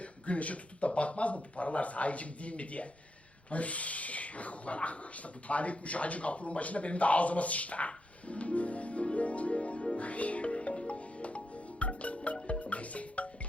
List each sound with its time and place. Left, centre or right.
0.0 s speech: left
10.0 s music: left